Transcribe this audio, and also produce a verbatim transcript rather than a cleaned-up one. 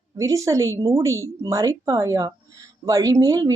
விரிசலை மூடி மறைப்பாயா? வழிமேல்.